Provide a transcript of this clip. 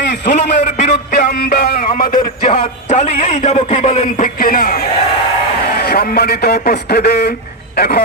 এই জুলুমের বিরুদ্ধে আমরা আমাদের জিহাদ চালিয়েই যাব, কি বলেন ঠিক কিনা? সম্মানিত উপস্থিতি, এখন।